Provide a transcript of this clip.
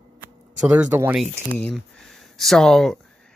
So there's the 118. So